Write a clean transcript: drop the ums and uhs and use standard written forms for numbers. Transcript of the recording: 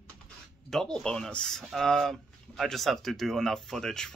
Double bonus. I just have to do enough footage.